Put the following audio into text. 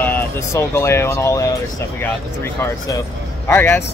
The Solgaleo and all that other stuff we got, the 3 cards. So, all right, guys.